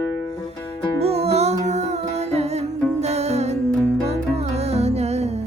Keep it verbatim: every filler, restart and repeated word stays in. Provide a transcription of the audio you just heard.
Bu alemden bana ne?